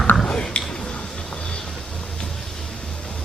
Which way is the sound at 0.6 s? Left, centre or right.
Left.